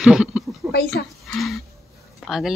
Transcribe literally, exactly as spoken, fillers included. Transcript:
पैसा। पागल।